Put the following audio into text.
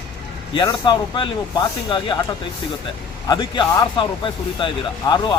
2,000 ರೂಪಾಯಿ ನಿಮಗೆ ಪಾಸಿಂಗ್ ಆಗಿ ಆಟೋ ಕೈಗೆ ಸಿಗುತ್ತೆ. ಅದಕ್ಕೆ 6,000 ರೂಪಾಯಿ ಸುರಿತಾ ಇದ್ದೀರಾ. ಆರು.